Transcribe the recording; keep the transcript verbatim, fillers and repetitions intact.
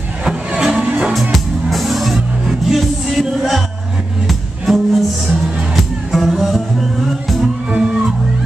You see the light, Melissa.